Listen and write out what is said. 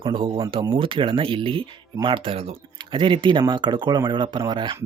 ಹೋಗುವಂಥ ಮೂರ್ತಿಗಳನ್ನು ಇಲ್ಲಿ ಮಾಡ್ತಾ ಇರೋದು. ಅದೇ ರೀತಿ ನಮ್ಮ ಕಡಕೋಳ ಮಡಿವಾಳಪ್ಪನವರ.